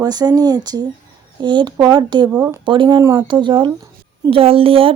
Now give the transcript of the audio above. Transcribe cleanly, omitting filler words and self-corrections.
কষে নিয়েছি। এরপর দেব পরিমাণ মতো জল। জল দেওয়ার।